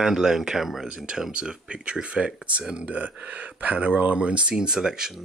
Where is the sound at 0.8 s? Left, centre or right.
Right.